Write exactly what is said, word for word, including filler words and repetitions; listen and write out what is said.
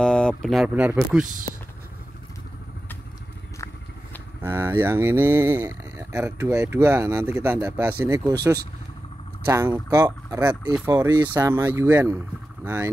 Benar-benar bagus. Nah, yang ini R dua E dua nanti kita tidak bahas, ini khusus cangkok Red Ivory sama Yuen. Nah,